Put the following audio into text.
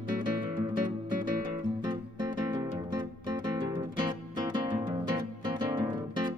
(no speech)